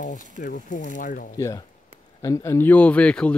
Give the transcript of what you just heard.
They were pulling light off. Yeah. And your vehicle,